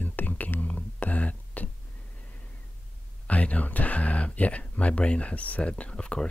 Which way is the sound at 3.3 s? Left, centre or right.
Centre.